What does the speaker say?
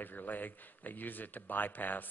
Your leg. They use it to bypass.